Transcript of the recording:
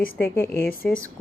থেকে এসে।